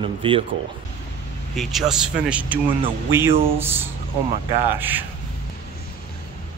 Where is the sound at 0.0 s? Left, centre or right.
Right.